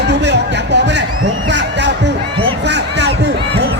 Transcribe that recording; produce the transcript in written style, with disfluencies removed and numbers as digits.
ดูไม่ออกอย่างบอกไม่ได้หงฟ้าเจ้าปูหงฟ้าเจ้าปูหง